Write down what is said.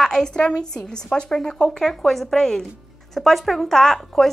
É extremamente simples, você pode perguntar qualquer coisa pra ele. Você pode perguntar coisas